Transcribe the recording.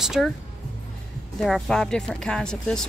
There are 5 different kinds of this